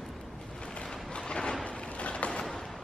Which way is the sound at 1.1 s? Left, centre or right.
Left.